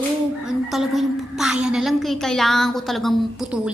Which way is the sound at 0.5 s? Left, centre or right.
Centre.